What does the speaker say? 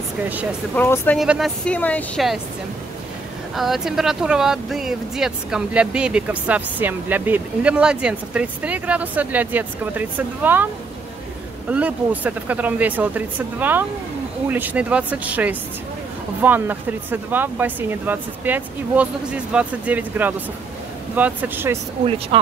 Счастье, просто невыносимое счастье. Температура воды в детском для бебиков совсем, для младенцев 33 градуса, для детского 32. Липус, это в котором весело, 32, уличный 26, в ваннах 32, в бассейне 25 и воздух здесь 29 градусов. 26 улич.